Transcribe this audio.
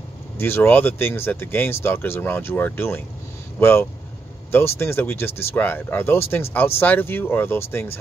These are all the things that the GainStalkers around you are doing. Well, those things that we just described, are those things outside of you, or are those things